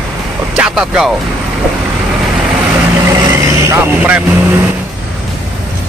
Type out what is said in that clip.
Catat kau. Kampret.